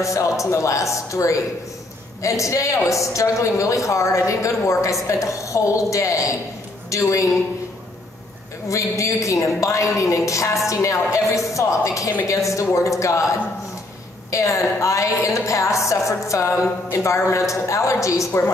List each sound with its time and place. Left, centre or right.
0.0 s a woman's voice: left
8.6 s a woman's voice: left
14.3 s a woman's voice: left